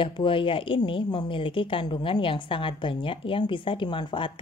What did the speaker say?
Buaya ini memiliki kandungan yang sangat banyak yang bisa dimanfaatkan.